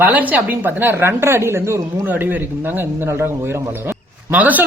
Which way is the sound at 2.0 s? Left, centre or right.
Right.